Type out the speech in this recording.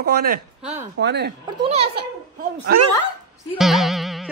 कौन है? हाँ। कौन है? पर तूने ऐसा।